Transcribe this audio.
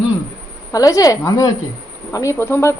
ভালো হয়েছে? ভালো হয়েছে। আমি প্রথমবার।